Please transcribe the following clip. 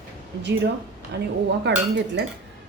जिरं आणि ओवा काढून घेतलं आहे.